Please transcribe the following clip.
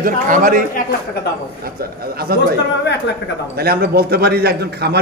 একজন খামারি 1 লাখ টাকা দাম হবে। আচ্ছা আসাদ ভাই, 1 লাখ টাকা দাম। তাহলে আমরা বলতে পারি যে একজন খামারি।